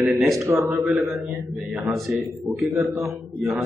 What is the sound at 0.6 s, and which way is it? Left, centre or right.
A man's voice, centre.